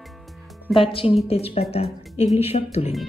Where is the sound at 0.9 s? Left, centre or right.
Left.